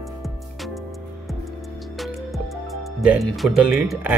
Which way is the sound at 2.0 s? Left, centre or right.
Centre.